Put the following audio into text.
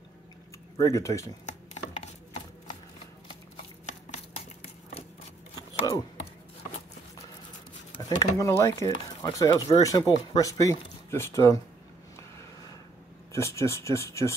Very good tasting. So, I think I'm going to like it. Like I say, that was a very simple recipe. Just